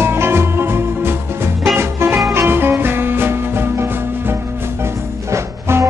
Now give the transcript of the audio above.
(no speech)